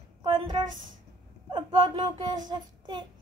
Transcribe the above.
Concerns about nuclear safety.